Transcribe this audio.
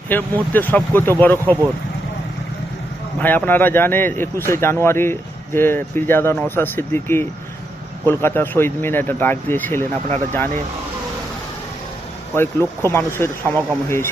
এ মুহূর্তে সবচেয়ে বড় খবর ভাই, আপনারা জানেন 21শে জানুয়ারি যে পীরজাদা নওশাদ সিদ্দিকী কলকাতা শহীদ মিনারে একটা ডাক দিয়েছিলেন, আপনারা জানেন কয়েক লক্ষ মানুষের সমাগম হয়েছে।